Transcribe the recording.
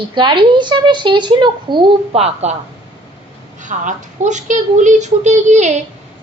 শিকারি হিসাবে সে ছিল খুব পাকা। হাত ফসকে গুলি ছুটে গিয়ে।